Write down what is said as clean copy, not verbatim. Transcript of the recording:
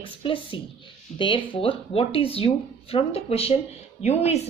X plus c. Therefore, what is u? From the question, u is